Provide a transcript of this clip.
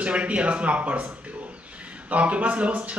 70 hours में आप पढ़ सकते हो। तो आपके पास लगभग